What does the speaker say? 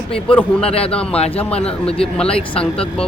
Paper होणार आहे आता माझ्या मना, म्हणजे मला एक सांगतात.